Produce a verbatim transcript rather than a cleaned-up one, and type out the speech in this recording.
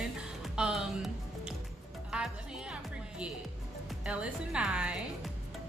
Um, I plan not forget L S N I.